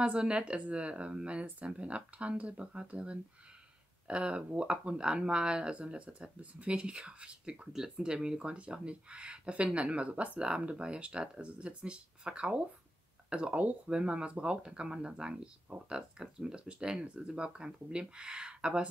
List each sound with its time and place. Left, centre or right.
0.0 s speech: centre